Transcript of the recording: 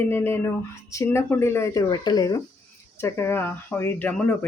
దీన్ని నేను చిన్న కుండీలో అయితే పెట్టలేదు, చక్కగా ఈ డ్రమ్ములో.